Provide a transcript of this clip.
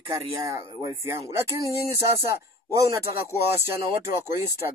Career wife yangu. Lakini nyinyi sasa, wewe unataka kuwa wasichana wote wako Instagram.